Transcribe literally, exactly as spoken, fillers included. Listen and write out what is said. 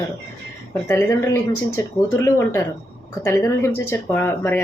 మరి తల్లిదండ్రులను హింసించే కూతుర్లు ఉంటారు, తల్లిదండ్రులు హింసించే మరి.